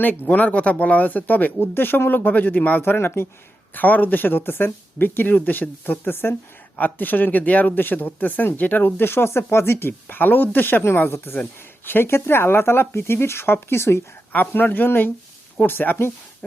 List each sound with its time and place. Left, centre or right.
0.3 s speech: left
14.3 s speech: left
16.4 s a sound: left